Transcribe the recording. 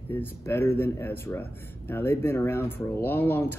is better than Ezra. Now, they've been around for a long, long